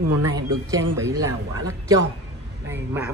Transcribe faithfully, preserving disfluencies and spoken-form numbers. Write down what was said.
Mùa này được trang bị là quả lắc tròn. Đây, mã.